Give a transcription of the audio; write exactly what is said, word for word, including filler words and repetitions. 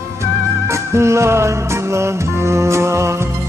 La la la.